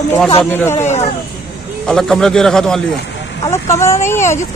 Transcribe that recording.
तुम्हारे साथ नहीं रहते? अलग कमरे दे रखा तुम्हारे लिए? अलग कमरा नहीं है, जिस।